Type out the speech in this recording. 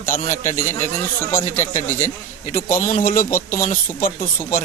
দারুণ একটা ডিজাইন, এটা কিন্তু সুপার হিট একটা ডিজাইন, একটু কমন হলেও বর্তমানে super two super.